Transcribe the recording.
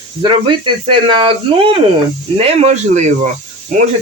Зробити це на одному неможливо. Може.